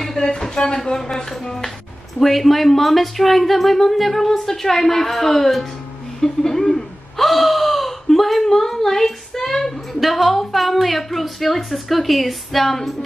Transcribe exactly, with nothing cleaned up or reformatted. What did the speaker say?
Wait, my mom is trying them. My mom never wants to try my food. Mm. My mom likes them. The whole family approves Felix's cookies. Um,